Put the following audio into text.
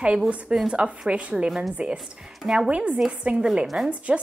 Tablespoons of fresh lemon zest. Now when zesting the lemons, just